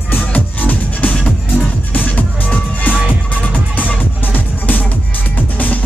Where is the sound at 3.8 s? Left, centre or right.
Left.